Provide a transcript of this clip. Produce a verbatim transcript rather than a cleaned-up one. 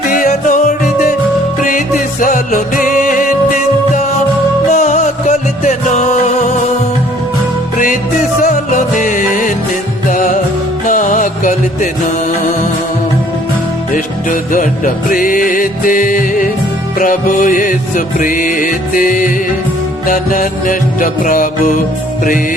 ಪ್ರೀತಿಯ ನೋಡಿದೆ, ಪ್ರೀತಿಸಲು ನಿನ್ನಿಂದ ನಾ ಕಲಿತೆನು. ಪ್ರೀತಿಸಲು ನಿನ್ನಿಂದ ನಾ ಕಲಿತೆನು. ಎಷ್ಟು ದೊಡ್ಡ ಪ್ರೀತಿ ಪ್ರಭು ಯೇಸು ಪ್ರೀತಿ, ನನ್ನನ್ನೆಷ್ಟ ಪ್ರಭು ಪ್ರೀತಿ.